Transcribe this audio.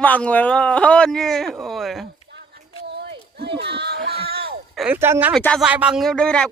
Bằng hơn như. Ôi. Cha ngắn phải cha dài bằng đây này.